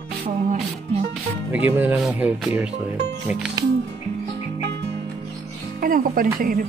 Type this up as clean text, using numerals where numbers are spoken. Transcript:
Oo nga eh. No. Lagyan mo na lang ng healthier soil mix. Kailangan ko pa rin siya.